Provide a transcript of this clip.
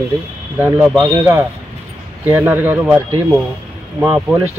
దానిలో భాగంగా కేఎన్ఆర్ గారు వారి టీము మా పోలీస్.